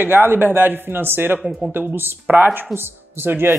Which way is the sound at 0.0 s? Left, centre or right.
Right.